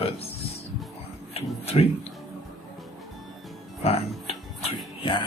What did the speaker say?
1 2 3 1 2 3.